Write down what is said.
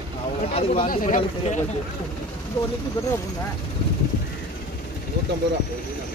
அதுக்கு வண்டி பெட்ரோல் சரியா போச்சு. இங்கே 1 லிட்டர் பெட்ரோல் போடணும். 150 ரூபா.